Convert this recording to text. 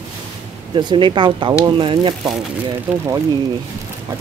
就算呢包豆咁樣1磅嘅都可以。或者。